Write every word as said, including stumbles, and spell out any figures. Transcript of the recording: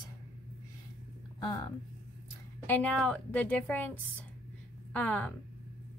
Um, and now the difference, um,